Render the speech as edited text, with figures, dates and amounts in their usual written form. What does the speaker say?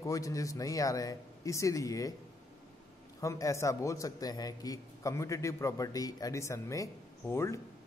कोई चेंजेस नहीं आ रहे हैं, इसीलिए हम ऐसा बोल सकते हैं कि commutative property addition में होल्ड।